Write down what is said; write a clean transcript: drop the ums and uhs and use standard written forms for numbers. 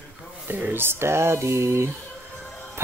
There's Daddy.